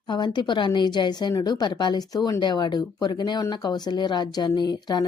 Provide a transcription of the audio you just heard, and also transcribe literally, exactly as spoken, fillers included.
అవంతిపురాన్ని జయసేనుడు పరిపాలిస్తూ ఉండేవాడు. పొరుగునే ఉన్న కౌశల్య రాజ్యాన్ని రణ.